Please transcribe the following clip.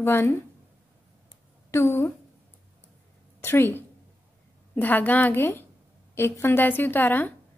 1 2 3, धागा आगे, एक फंदा ऐसे उतारा।